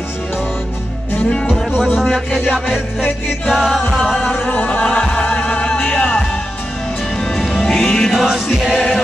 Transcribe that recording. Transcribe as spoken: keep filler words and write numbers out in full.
En el cuarto donde aquella vez te quitaba la ropa. Y nos dieron.